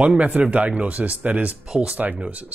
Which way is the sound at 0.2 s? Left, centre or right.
Right.